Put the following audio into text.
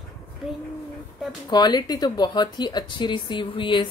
Quality तो बहुत ही अच्छी रिसीव हुई है।